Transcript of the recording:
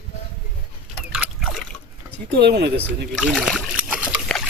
চিতলে মনে হইতেছে নাকি?